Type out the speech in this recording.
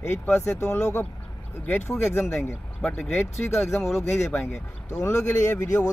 8 पास है, तो उन लोगों को ग्रेड 4 का एग्जाम देंगे, बट ग्रेड 3 का एग्जाम वो लोग नहीं दे पाएंगे। तो उन लोगों के लिए ये वीडियो बहुत।